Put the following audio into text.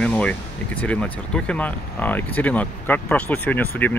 Екатерина Тертухина. Екатерина, как прошло сегодня судебное